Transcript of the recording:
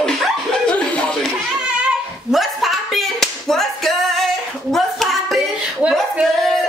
Hey, what's poppin'? What's good? What's poppin'? What's good?